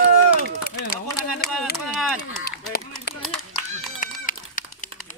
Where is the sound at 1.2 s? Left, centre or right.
Left.